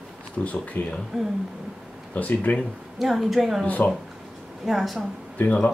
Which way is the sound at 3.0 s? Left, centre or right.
Centre.